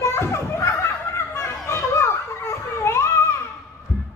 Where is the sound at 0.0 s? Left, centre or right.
Left.